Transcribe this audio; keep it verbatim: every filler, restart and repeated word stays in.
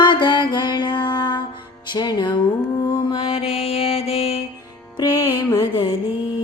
ಪಾದಗಳ ಕ್ಷಣವೂ ಮರೆಯದೆ ಪ್ರೇಮದಲ್ಲಿ.